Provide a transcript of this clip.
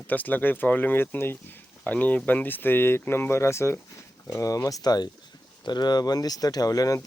तसला काही प्रॉब्लेम येत नाही आणि बंदिस्त हे एक नंबर असं मस्त आहे. तर बंदिस्त ठेवल्यानंतर.